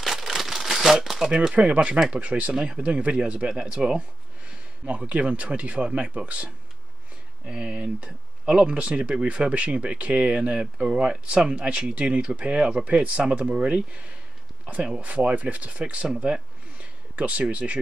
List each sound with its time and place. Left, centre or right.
0.0 s crumpling: centre
1.5 s speech: right
17.1 s speech: right